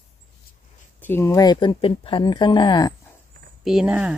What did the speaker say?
ทิ้งไว้เพิ่นเป็นพันธุ์ข้างหน้า ปีหน้า